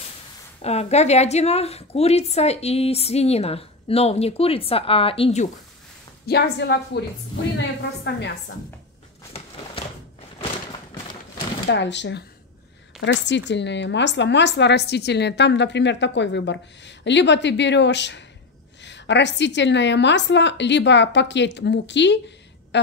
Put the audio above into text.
Говядина, курица и свинина. Но не курица, а индюк. Я взяла курицу. Куриное просто мясо. Дальше. Растительное масло. Масло растительное. Там, например, такой выбор. Либо ты берешь растительное масло, либо пакет муки.